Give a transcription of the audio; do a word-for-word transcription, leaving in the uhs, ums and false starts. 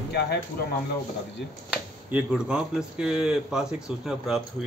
क्या है पूरा मामला वो बता दीजिए। ये गुड़गांव पुलिस के पास एक सूचना प्राप्त हुई।